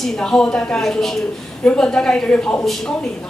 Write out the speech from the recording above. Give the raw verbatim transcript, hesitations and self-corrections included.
然后大概就是原本大概一个月跑五十公里，然